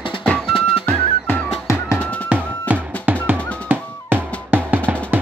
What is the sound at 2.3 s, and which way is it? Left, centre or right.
Music, centre.